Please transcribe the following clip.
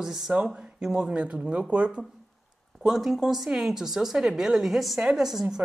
Posição e o movimento do meu corpo, quanto inconsciente. O seu cerebelo, ele recebe essas informações.